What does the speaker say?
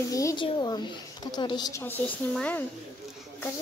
Видео, которое сейчас я снимаю.